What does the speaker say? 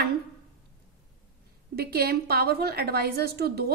Became powerful advisors to those.